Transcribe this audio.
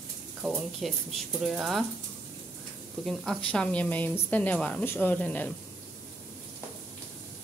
Kavun kesmiş buraya. Bugün akşam yemeğimizde ne varmış öğrenelim.